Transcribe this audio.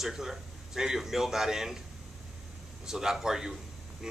Circular. So maybe you've milled that end, so that part you.